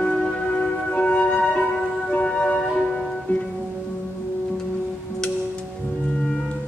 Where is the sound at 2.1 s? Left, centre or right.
Left.